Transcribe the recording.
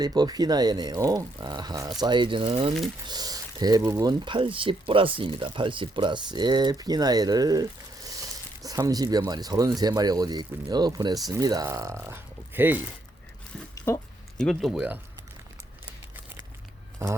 휘나에네요. 아하, 사이즈는 대부분 80 플러스입니다. 80 플러스에 피나에를 30여 마리, 33마리 어디 있군요. 보냈습니다. 오케이. 어? 이건 또 뭐야?